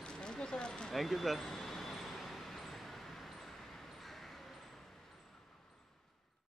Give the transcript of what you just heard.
Thank you sir. Thank you sir.